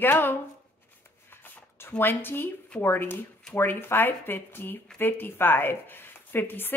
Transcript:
Go. 20, 40, 45, 50, 55, 56,